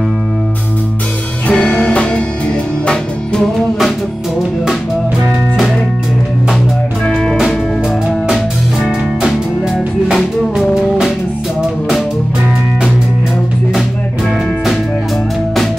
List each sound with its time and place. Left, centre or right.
1.5 s music: centre
7.1 s music: centre
10.1 s music: centre